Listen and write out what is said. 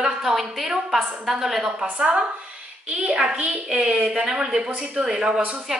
He gastado entero dándole dos pasadas. Y aquí tenemos el depósito del agua sucia.